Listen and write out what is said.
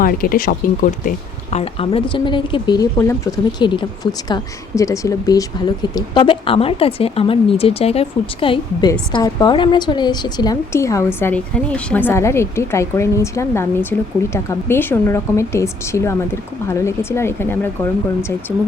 মার্কেটে শপিং করতে। আর আমরা দুজন মিলে এদিকে বেরিয়ে পড়লাম। প্রথমে খেয়ে নিলাম ফুচকা, যেটা ছিল বেশ ভালো খেতে। তবে আমার কাছে আমার নিজের জায়গার ফুচকাই বেস্ট। তারপর আমরা চলে এসেছিলাম টি হাউস, আর এখানে এসে মশালা রেডটি ট্রাই করে নিয়েছিলাম। দাম নিয়েছিল 20 টাকা। বেশ অন্যরকমের টেস্ট ছিল, আমাদের খুব ভালো লেগেছিল। আর এখানে আমরা গরম গরম চাই চুমুক।